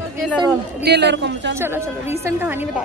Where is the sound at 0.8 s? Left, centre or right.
Right.